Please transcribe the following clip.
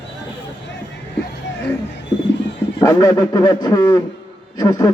আমরা দেখতে পাচ্ছি সুস্থ।